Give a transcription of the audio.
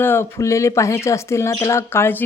फुललेले पाहायचे असतील ना, त्याला काळजी.